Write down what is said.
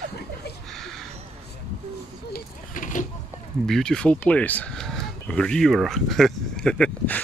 Beautiful place. River.